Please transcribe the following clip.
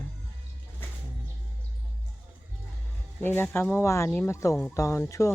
นี่นะคะเมื่อวานนี้มาส่งตอนช่วง